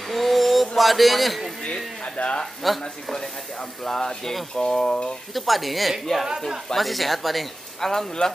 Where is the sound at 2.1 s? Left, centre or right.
Left.